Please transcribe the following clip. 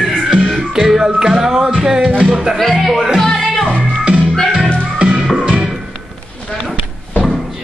¡Que viva el karaoke! Párelo. Déjalo.